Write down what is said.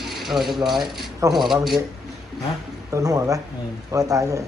เออเรียบร้อย เข้าหัวป่ะเมื่อกี้ ฮะ โดนหัวป่ะ เออ ว่าตายเลย